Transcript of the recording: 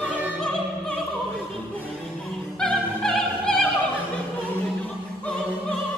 (no speech)